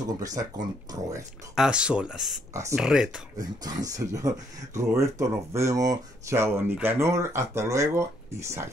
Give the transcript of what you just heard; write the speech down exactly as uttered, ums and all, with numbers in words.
Conversar con Roberto. A solas. A solas. Reto. Entonces yo, Roberto, nos vemos. Chao, Nicanor, hasta luego y sal.